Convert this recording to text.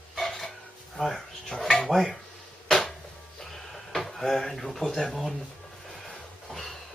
Right, let's chuck them away. And we'll put them on.